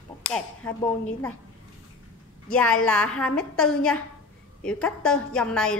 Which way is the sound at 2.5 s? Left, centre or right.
Centre.